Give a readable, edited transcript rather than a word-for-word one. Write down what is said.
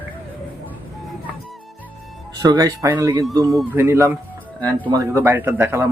So guys, finally কিন্তু মুখ ধুয়ে নিলাম অ্যান্ড তোমাদেরকে তো বাইরেটা দেখালাম।